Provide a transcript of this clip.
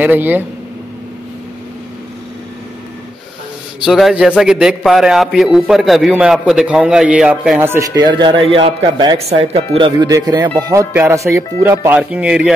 रहिए। So guys, जैसा कि देख पा रहे हैं आप, ये ऊपर का व्यू मैं आपको दिखाऊंगा। ये आपका यहाँ से स्टेयर जा रहा है, ये आपका बैक साइड का पूरा व्यू देख रहे हैं, बहुत प्यारा सा ये पूरा पार्किंग एरिया।